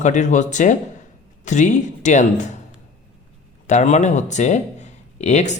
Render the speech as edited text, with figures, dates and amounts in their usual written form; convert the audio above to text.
সংখ্যাটির হচ্ছে 3/10, তার মানে হচ্ছে এক্স।